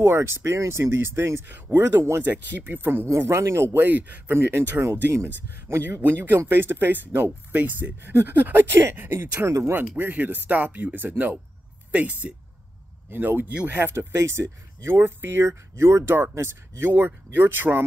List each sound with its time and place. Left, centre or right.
0.0 s speech: right
2.3 s speech: right
3.1 s speech: right
5.1 s speech: right
13.9 s speech: right
16.9 s speech: right